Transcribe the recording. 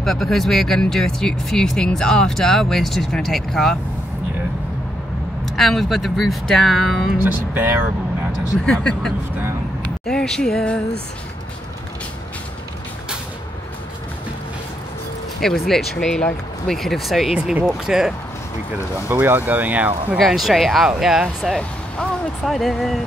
But because we're going to do a few things after, we're just going to take the car. Yeah. And we've got the roof down. It's actually bearable now to actually have the roof down. There she is. It was literally like we could have so easily walked it. We could have done, but we are going out. We're going straight out, yeah. So, oh, I'm excited.